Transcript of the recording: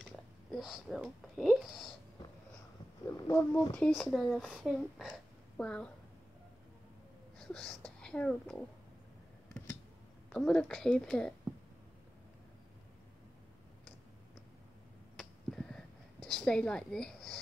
This little piece. Then one more piece, and then I think, wow, this looks terrible. I'm going to keep it to stay like this.